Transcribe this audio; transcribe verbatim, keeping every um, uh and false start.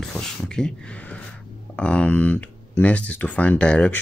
Force. Okay, and next is to find direction.